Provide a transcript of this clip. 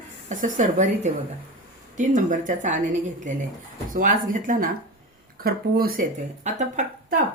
असं सरभरीत आहे बघा, 3 नंबरच्या चाळणीने घेतलेले आहे. वास घेतला ना खरपूस येते. आता फक्त.